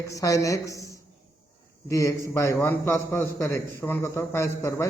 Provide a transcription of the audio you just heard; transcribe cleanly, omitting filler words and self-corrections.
X sine x dx by one plus cos square x সমান কত? Pi square by.